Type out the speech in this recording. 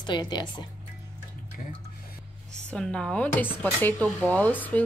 To yate ase. Okay. So now these potato balls will